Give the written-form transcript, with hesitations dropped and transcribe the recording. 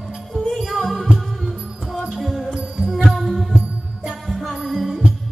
นิยม ชอบดื่มนม จากขัน